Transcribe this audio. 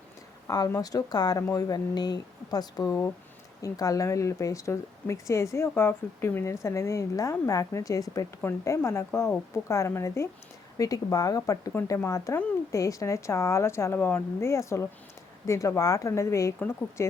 Almost కారము ఇవన్నీ పసుపు ఇంకా అల్లం వెల్లుల్లి పేస్ట్ మిక్స్ చేసి ఒక 50 మినిట్స్ అనేది ఇలా మ్యారినేట్ చేసి పెట్టుకుంటే మనకు ఆ ఉప్పు కారం అనేది వీటికి బాగా పట్టుకుంటే మాత్రం టేస్ట్ అనేది చాలా చాలా బాగుంటుంది. అసలు దీంట్లో వాటర్ అనేది వేయకుండా కుక్.